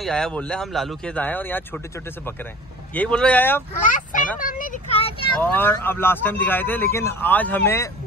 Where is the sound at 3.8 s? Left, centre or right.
Left.